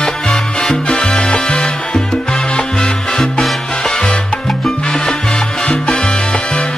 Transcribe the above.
(no speech)